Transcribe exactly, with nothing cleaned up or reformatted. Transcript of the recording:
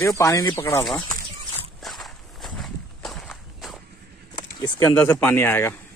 ये पानी नहीं पकड़ा था, इसके अंदर से पानी आएगा।